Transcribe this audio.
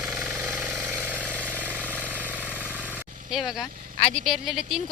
हे बघा, आधी पेरलेले तीन.